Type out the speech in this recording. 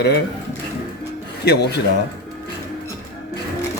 를 끼워 봅시다.